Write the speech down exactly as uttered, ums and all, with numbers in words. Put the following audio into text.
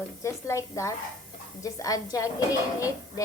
Just like that. Just add jaggery in it.